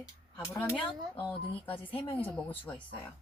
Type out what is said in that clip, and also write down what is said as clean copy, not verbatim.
밥을 하면 능이까지 3명이서 먹을 수가 있어요.